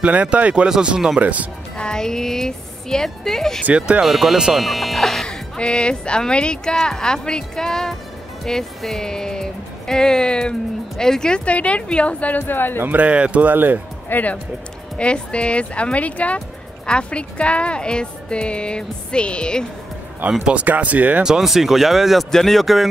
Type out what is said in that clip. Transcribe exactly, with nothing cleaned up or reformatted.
Planeta y cuáles son sus nombres? Hay siete. Siete, a ver, ¿cuáles son? Es América, África, este... Eh, es que estoy nerviosa, no se vale. No, hombre, tú dale. Bueno, este es América, África, este... Sí. A mí, pues casi, ¿eh? Son cinco. Ya ves, ya, ya ni yo que vengo.